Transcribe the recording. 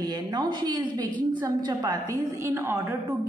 Now she is baking some chapatis in order to